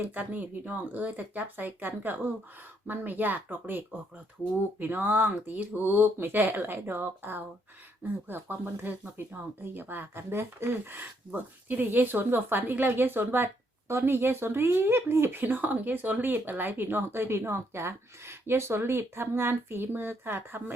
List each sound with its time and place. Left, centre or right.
0.0 s speech: right